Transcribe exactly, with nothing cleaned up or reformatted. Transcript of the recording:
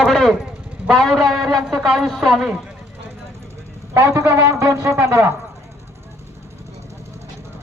Balu driver यांचं काळी स्वामी, पावती क्रमांक दोनशे पंधरा.